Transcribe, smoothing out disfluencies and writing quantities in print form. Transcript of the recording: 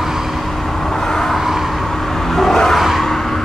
(no speech)